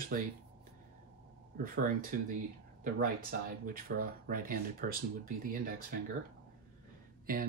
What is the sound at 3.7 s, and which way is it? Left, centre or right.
Speech, right.